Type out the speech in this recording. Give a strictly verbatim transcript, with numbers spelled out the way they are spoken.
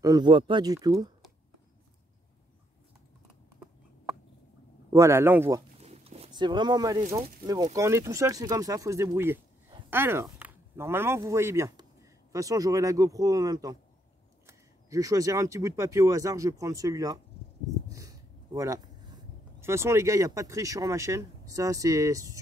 On ne voit pas du tout. Voilà, là on voit. C'est vraiment malaisant, mais bon, quand on est tout seul, c'est comme ça, faut se débrouiller. Alors, normalement, vous voyez bien. De toute façon, j'aurai la GoPro en même temps. Je vais choisir un petit bout de papier au hasard, je vais prendre celui-là. Voilà. De toute façon, les gars, il n'y a pas de triche sur ma chaîne. Ça, c'est